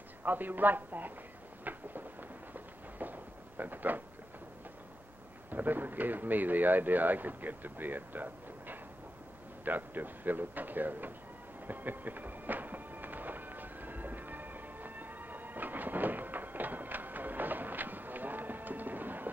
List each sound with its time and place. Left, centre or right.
0.2 s speech: right
1.6 s a sound: right
5.5 s speech: right
11.6 s train: right